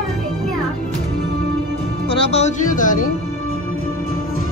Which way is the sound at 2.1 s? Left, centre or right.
Left.